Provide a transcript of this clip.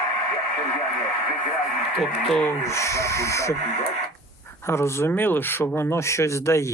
Тобто, щоб розуміли, що воно щось дає.